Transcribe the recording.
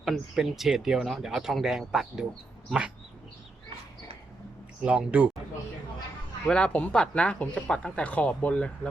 มันเป็นเฉดเดียวเนาะเดี๋ยวเอาทองแดงปัดดูมา ลองดู เวลาผมปัดนะ ผมจะปัดตั้งแต่ขอบบนเลยแล้ว